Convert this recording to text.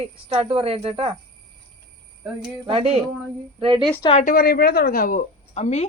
Start പറയണ്ട കേട്ടാ. Ready ready start പറയുമ്പോഴേ തുടങ്ങാവൂ അമ്മി.